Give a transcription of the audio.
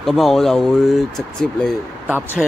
咁啊，我就會直接嚟搭車。